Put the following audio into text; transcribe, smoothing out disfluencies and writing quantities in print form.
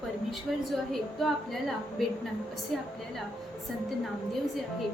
परमेश्वर जो आहे तो आपल्याला भेटणार, असे आपल्याला संत नामदेव जे आहे.